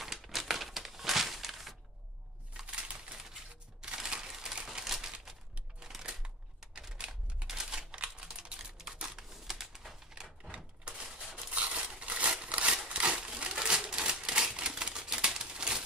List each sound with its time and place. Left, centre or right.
0.0 s crumpling: centre
2.5 s typewriter: right
3.8 s crushing: centre
4.6 s crumpling: centre
6.6 s typing: centre
9.3 s typing: centre
11.3 s a sound: right